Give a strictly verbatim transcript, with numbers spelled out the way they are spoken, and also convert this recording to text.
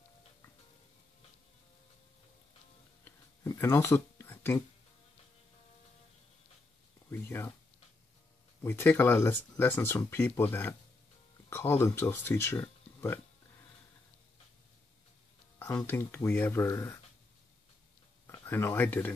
And, and also, I think we, uh, we take a lot of les- lessons from people that call themselves teacher, but I don't think we ever, I know I didn't.